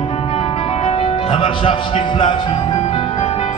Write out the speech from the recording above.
Na warszawskim placu.